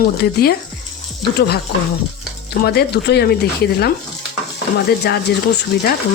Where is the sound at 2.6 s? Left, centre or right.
Left.